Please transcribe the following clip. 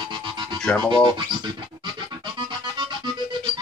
Your tremolo.